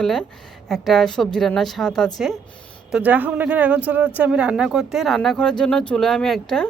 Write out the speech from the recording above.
একটা সবজি রান্নার স্বাদ আছে। তো যা হোক না কেন, এখন চলে যাচ্ছে আমি রান্না করতে। রান্না করার জন্য চুলে আমি একটা